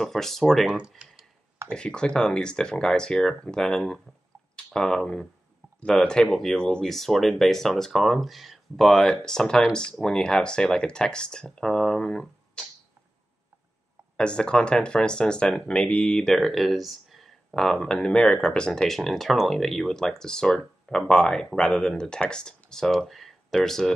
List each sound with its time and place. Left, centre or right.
0.0 s speech: centre
0.7 s speech: centre
1.7 s speech: centre
6.9 s speech: centre
14.1 s speech: centre
16.1 s speech: centre
17.6 s speech: centre
18.7 s speech: centre